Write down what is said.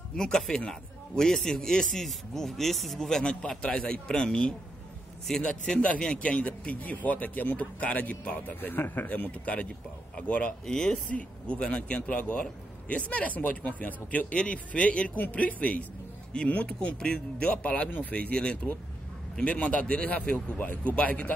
Nunca fez nada. Esses governantes para trás aí, pra mim, vocês ainda vêm aqui ainda pedir voto aqui, é muito cara de pau, tá acreditando? É muito cara de pau. Agora, esse governante que entrou agora, esse merece um voto de confiança, porque ele fez, ele cumpriu e fez. E muito cumprido, deu a palavra e não fez. E ele entrou, primeiro mandato dele, ele já fez o bairro. Que o bairro aqui tá.